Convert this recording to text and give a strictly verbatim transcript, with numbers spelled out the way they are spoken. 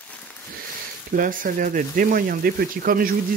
Là, ça a l'air d'être des moyens, des petits. Comme je vous disais.